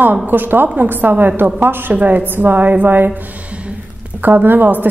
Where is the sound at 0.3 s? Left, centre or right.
Right.